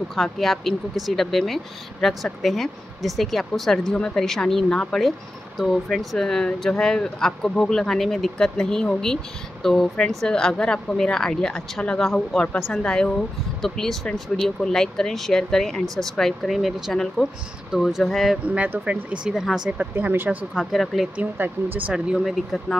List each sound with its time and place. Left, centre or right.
0.1 s speech: centre
12.0 s speech: centre
18.4 s speech: right
19.9 s speech: right
20.5 s speech: centre
21.2 s speech: right
21.9 s speech: centre